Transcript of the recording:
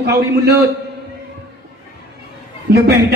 Khauri mulod. Leubeh.